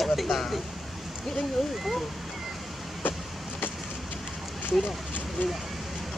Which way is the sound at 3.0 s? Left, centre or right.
Left.